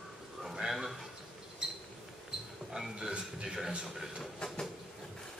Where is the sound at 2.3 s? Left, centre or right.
Centre.